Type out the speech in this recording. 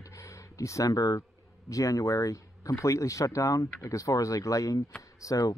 December, January, completely shut down, like as far as like laying. So.